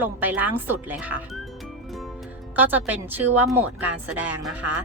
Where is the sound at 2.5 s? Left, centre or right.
Centre.